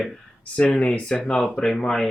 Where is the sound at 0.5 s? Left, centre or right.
Left; by 2.1 s centre.